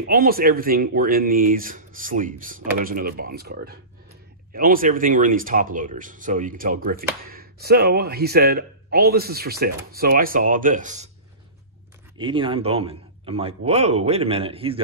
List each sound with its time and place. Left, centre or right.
0.0 s speech: right
12.2 s a man's voice: centre